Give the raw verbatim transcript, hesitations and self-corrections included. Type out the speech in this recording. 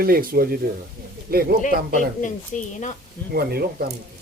เลขสวยอยู่เด้อเลขลงต่ำปานนั้น หนึ่งสี่เนาะ งวดนี้ลงต่ำ